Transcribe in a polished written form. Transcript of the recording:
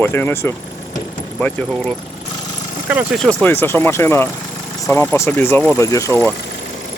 Він ось. Бать його в рот. Ну, короче, чувствується, що машина сама по собі з завода дешева.